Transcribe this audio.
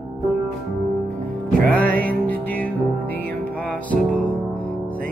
Trying to do the impossible.